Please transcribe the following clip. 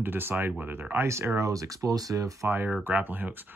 To decide whether they're ice arrows, explosive, fire, grappling hooks,